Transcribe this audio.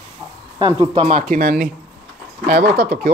Nem tudtam már kimenni. El voltatok jó?